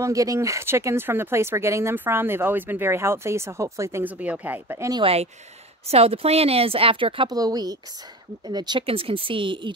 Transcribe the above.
Getting chickens from the place we're getting them from. They've always been very healthy, so hopefully things will be okay. But anyway, so the plan is after a couple of weeks, and the chickens can see